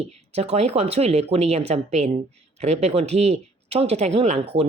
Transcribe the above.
จะคอยให้ความช่วยเหลือคุณในยามจำเป็น หรือเป็นคนที่จ้องจะแทงข้างหลังคุณ